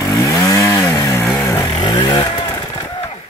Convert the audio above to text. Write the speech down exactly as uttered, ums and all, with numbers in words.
(no speech)